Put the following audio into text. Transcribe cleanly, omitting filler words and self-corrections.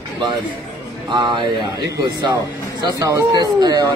Basi. Aya, iko sawa. Sasa hostess.